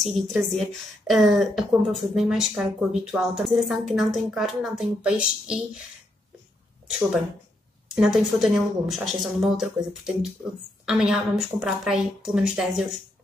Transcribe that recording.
Decidi trazer. A compra foi bem mais cara que o habitual. Consideração que não tenho carne, não tenho peixe e, desculpem, não tenho fruta nem legumes, à exceção de uma outra coisa. Portanto, amanhã vamos comprar para aí pelo menos 10 euros.